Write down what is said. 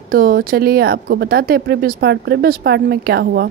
तो चलिए आपको बताते हैं प्रीवियस पार्ट में क्या हुआ।